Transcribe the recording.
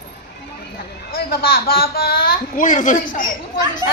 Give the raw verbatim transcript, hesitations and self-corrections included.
ওই বাবা বাবা। কই রে?